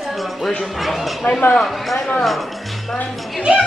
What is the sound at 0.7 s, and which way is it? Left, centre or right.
Speech, centre.